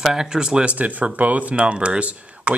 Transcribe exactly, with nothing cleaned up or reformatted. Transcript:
Factors listed for both numbers. What